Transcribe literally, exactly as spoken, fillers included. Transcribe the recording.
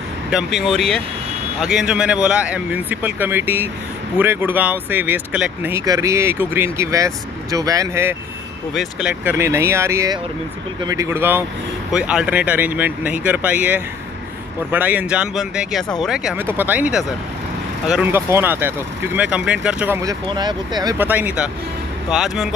Dumping हो रही है। अगेन जो मैंने बोला, म्यूनसिपल कमेटी पूरे गुड़गांव से वेस्ट कलेक्ट नहीं कर रही है। इको ग्रीन की वेस्ट जो वैन है वो वेस्ट कलेक्ट करने नहीं आ रही है और म्यूनसिपल कमेटी गुड़गांव कोई अल्टरनेट अरेंजमेंट नहीं कर पाई है। और बड़ा ही अनजान बनते हैं कि ऐसा हो रहा है कि हमें तो पता ही नहीं था सर। अगर उनका फ़ोन आता है तो, क्योंकि मैं कंप्लेंट कर चुका, मुझे फ़ोन आया, बोलते हैं हमें पता ही नहीं था। तो आज मैं उनको।